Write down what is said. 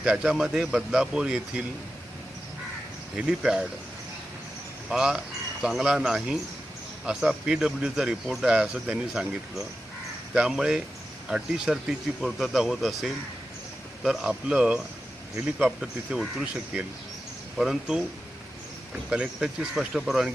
त्याच्यामध्ये बदलापूर येथील हेलिपॅड हा चांगला नाही असा PWDचा रिपोर्ट आहे असं त्यांनी सांगितलं. त्यामुळे अटीशर्तीची पूर्तता होत असेल तर आपलं हेलिकॉप्टर तिथे उतरू शकेल, परंतु कलेक्टरची स्पष्ट परवानगी.